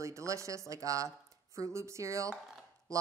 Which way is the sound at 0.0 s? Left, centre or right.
Right.